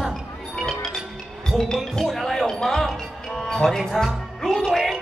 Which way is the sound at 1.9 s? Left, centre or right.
Centre.